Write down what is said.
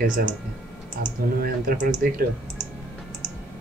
ऐसा हो गया। आप दोनों में अंतर फर्क देख रहे हो।